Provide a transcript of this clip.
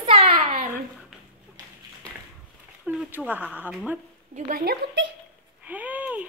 Lucu amat. Jubahnya putih. Hey.